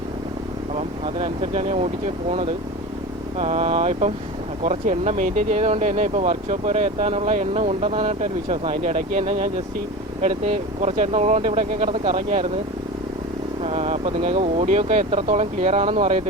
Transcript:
അപ്പം അതിനനുസരിച്ചാണ് ഞാൻ ഓടിച്ച് പോണത്. ഇപ്പം കുറച്ച് എണ്ണ മെയിൻറ്റെയിൻ ചെയ്തുകൊണ്ട് തന്നെ ഇപ്പോൾ വർക്ക്ഷോപ്പ് വരെ എത്താനുള്ള എണ്ണ ഉണ്ടെന്നാണ് ഒരു വിശ്വാസം. അതിന്റെ ഇടയ്ക്ക് തന്നെ ഞാൻ ജസ്റ്റ് എടുത്ത് കുറച്ച് എണ്ണ ഉള്ളതുകൊണ്ട് ഇവിടെയൊക്കെ കിടന്ന് കറങ്ങിയായിരുന്നു. അപ്പോൾ നിങ്ങൾക്ക് ഓഡിയോ ഒക്കെ എത്രത്തോളം ക്ലിയർ ആണെന്ന് അറിയത്തില്ല.